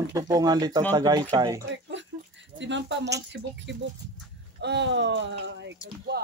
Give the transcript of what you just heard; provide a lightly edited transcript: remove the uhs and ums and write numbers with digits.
Tupungan, Little Tagaytay. Si Mampa, Mount Hibok-Hibok. Oh, ay, kagwa.